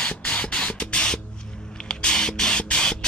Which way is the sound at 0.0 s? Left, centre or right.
Left.